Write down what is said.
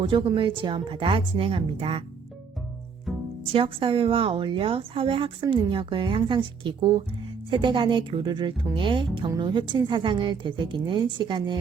보조금을 지원받아 진행합니다. 지역사회와 어울려 사회학습 능력을 향상시키고 세대 간의 교류를 통해 경로 효친 사상을 되새기는 시간을